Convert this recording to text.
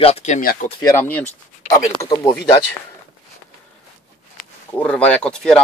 Świadkiem, jak otwieram, nie wiem, czy aby tylko to było widać. Kurwa, jak otwieram.